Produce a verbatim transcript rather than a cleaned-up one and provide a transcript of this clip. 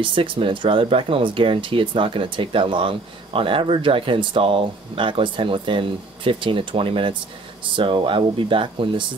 Six minutes rather, but I can almost guarantee it's not gonna take that long. On average, I can install Mac O S ten within fifteen to twenty minutes, so I will be back when this is